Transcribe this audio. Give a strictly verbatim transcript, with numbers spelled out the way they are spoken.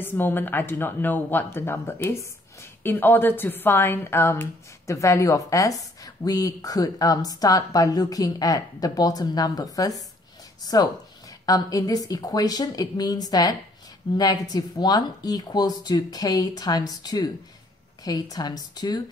This moment, I do not know what the number is. In order to find um, the value of s, we could um, start by looking at the bottom number first. So um, in this equation, it means that negative one equals to k times two. K times two.